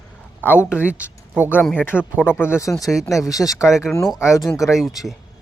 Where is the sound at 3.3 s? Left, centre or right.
Left.